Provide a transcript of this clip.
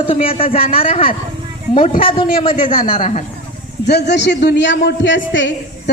तुम्ही आता जाणार आहात, मोठ्या दुनियेमध्ये जाणार आहात. जसजशी दुनिया मोठी असते.